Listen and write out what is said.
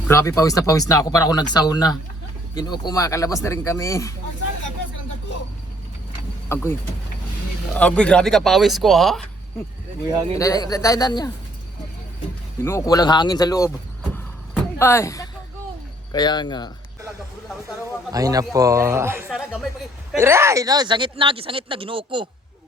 Grabe, pawis na pawis na ako, para ako nagsauna. Ginoo ko, makalabas na rin kami. Agoy. Agoy, grabe ka pawis ko ha. Uy, hangin. Dahil niya. Ginoo ko, walang hangin sa loob. Ay. Kaya nga. Ay na po. Aray, na, sangit na, gisangit na, Ginoo ko.